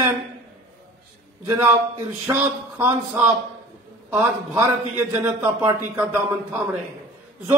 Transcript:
जनाब इरशाद खान साहब आज भारतीय जनता पार्टी का दामन थाम रहे हैं।